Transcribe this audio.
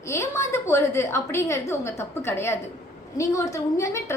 ஏமாந்து போகிறது அப்படிங்கிறது உங்கள் தப்பு கிடையாது. நீங்கள் ஒருத்தர் உண்மையாலுமே.